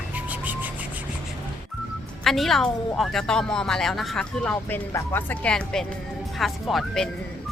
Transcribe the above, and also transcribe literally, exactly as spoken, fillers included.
อันนี้เราออกจากตอมอมาแล้วนะคะ คือเราเป็นแบบว่าสแกนเป็นพาสปอร์ตเป็น